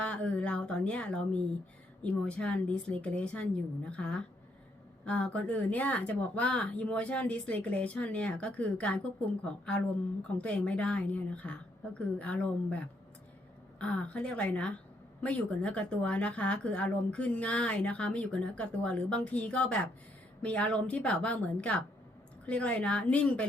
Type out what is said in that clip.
เออเราตอนเนี้ยเรามี emotion dysregulation อยู่นะคะ ก่อนอื่นเนี่ยจะบอกว่า emotion dysregulation เนี่ยก็คือการควบคุมของอารมณ์ของตัวเองไม่ได้เนี่ยนะคะ ก็คืออารมณ์แบบ เขาเรียกอะไรนะ ไม่อยู่กับเนื้อกับตัวนะคะ คืออารมณ์ขึ้นง่ายนะคะ ไม่อยู่กับเนื้อกับตัว หรือบางทีก็แบบมีอารมณ์ที่แบบว่าเหมือนกับ เขาเรียกอะไรนะ นิ่งไป